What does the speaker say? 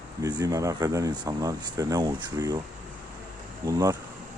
Bizi merak eden insanlar işte ne uçuruyor. Bunlar.